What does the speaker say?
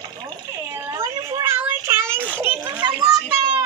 Okay, I love 24-hour challenge dito sa water!